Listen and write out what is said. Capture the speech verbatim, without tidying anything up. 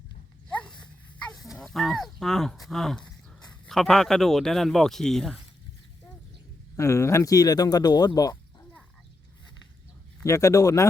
อ้าวอ้าวอ้าว เขาพากระโดดนั่นบอกขี่นะ เออคันขี่เลยต้องกระโดดบอก อย่ากระโดดนะ.